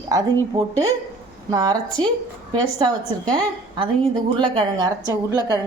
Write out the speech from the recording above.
அதையும் போட்டு நான் அரைச்சி பேஸ்ட்டாக வச்சுருக்கேன். அதையும் இந்த உருளைக்கிழங்கு அரைச்ச உருளைக்கிழங்கு.